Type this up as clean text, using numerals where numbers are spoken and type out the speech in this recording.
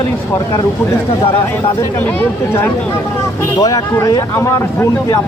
সরকারের উপদেষ্টা যারা আছে তাদেরকে আমি বলতে চাই, দয়া করে আমার বোনকে।